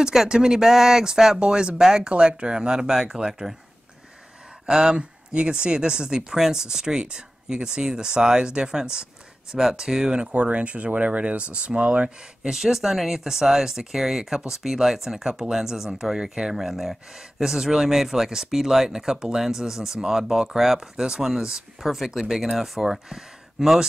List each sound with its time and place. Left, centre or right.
0.0 s speech: centre
4.6 s speech: centre
10.3 s speech: right
12.4 s speech: centre